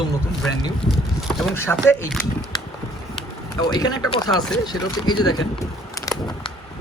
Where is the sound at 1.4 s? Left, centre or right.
Centre.